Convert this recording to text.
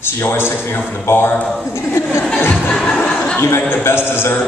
She always takes me home from the bar. You make the best dessert.